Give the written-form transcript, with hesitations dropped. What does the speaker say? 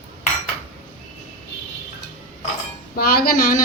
బాగా.